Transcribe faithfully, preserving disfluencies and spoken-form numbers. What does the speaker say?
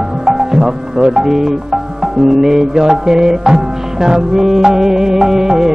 সকলি নিজ যে স্বামী।